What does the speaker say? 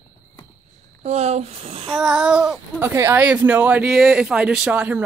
Hello. Hello. Okay, I have no idea if I just shot him.